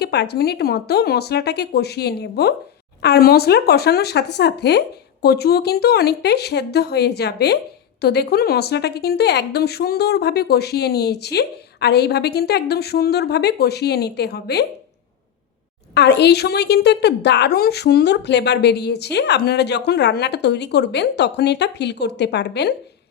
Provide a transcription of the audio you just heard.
5 minute মতো মশলাটাকে কষিয়ে নেব। আর মশলা কষানোর সাথে সাথে কচুও কিন্তু অনেকটাই সেদ্ধ হয়ে যাবে। তো দেখুন, মশলাটাকে কিন্তু একদম সুন্দরভাবে কষিয়ে নিয়েছি। আর এইভাবে কিন্তু একদম সুন্দরভাবে কষিয়ে নিতে হবে। আর এই সময় কিন্তু একটা দারুণ সুন্দর ফ্লেভার বেরিয়েছে। আপনারা যখন রান্নাটা তৈরি করবেন তখন এটা ফিল করতে পারবেন।